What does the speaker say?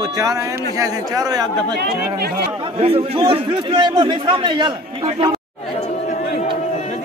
चार एम चारों एक दफा।